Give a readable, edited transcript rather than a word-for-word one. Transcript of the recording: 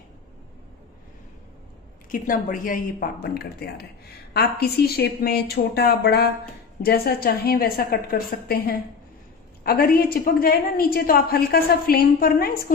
कितना बढ़िया ये पाक बनकर तैयार है। आप किसी शेप में छोटा बड़ा जैसा चाहें वैसा कट कर सकते हैं। अगर ये चिपक जाए ना नीचे तो आप हल्का सा फ्लेम पर ना इसको।